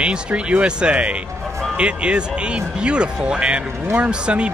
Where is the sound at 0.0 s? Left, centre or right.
Centre.